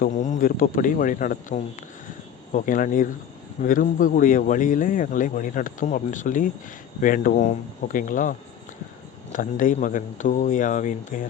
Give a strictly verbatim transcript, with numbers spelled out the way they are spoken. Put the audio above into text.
உம் விருப்பப்படி வழி நடத்தும். ஓகேங்களா? நீர் விரும்பக்கூடிய வழியிலே எங்களை வழி நடத்தும் அப்படின்னு சொல்லி வேண்டுவோம். ஓகேங்களா? தந்தை, மகன், தூய ஆவியின் பெயர்.